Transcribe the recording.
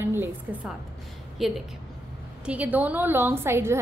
Less के साथ, ये देखें, ठीक है। दोनों लॉन्ग साइड जो है।